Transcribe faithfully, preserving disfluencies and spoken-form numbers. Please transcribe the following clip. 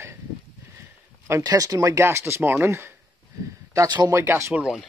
I'm testing my gas this morning. That's how my gas will run.